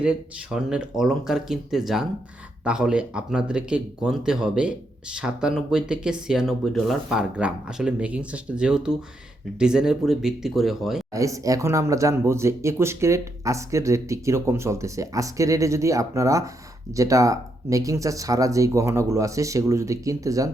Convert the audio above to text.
স্বর্ণের অলংকার কিনতে যান, তাহলে আপনাদেরকে গুনতে হবে 97 থেকে 96 ডলার পার গ্রাম। আসলে মেকিং চার্জটা যেহেতু ডিজাইনের উপরে ভিত্তি করে হয়। এখন আমরা জানবো যে 21 ক্যারেট আজকের রেটটি কীরকম চলতেছে। আজকের রেটে যদি আপনারা যেটা মেকিং চার্জ ছাড়া যেই গহনাগুলো আছে সেগুলো যদি কিনতে যান,